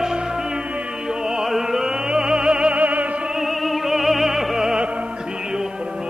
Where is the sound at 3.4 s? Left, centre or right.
Centre.